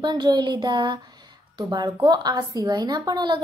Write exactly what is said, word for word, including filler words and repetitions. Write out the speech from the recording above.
પણ જોઈ લીધા. તો બાળકો, આ સિવાયના પણ અલગ.